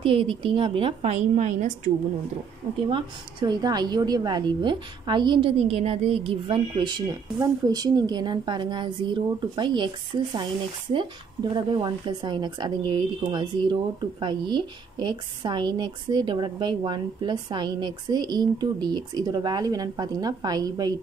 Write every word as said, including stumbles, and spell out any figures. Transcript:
எழுதிக்கிட்டீங்க அப்படின்னா by minus டூன்னு வந்துடும் ஓகேவா ஸோ இதுதான் ஐயோடைய வேல்யூ ஐன்றது இங்கே என்னது given question given question இங்கே என்னன்னு பாருங்கள் zero to pi x sine x divide by one plus sine x அது இங்கே எழுதிக்கோங்க zero to pi x sine x divide by one plus sine x into dx இதோட value என்னென்னு பார்த்தீங்கன்னா by by.